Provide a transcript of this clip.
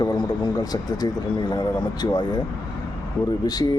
வளமுடன். உங்கள் சக்தி திருநீலகண்டர் நமச்சிவாய. ஒரு விஷய.